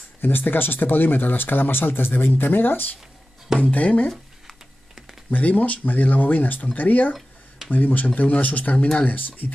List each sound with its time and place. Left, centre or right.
0.2 s speech: left
3.6 s speech: left
5.3 s speech: left
7.2 s a sound: centre
7.7 s speech: left